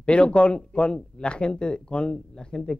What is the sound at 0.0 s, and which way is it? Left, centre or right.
A man's voice, left.